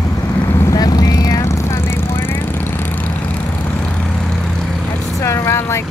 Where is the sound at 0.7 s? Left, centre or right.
Left.